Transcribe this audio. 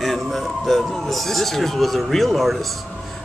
And the sisters was a real artist.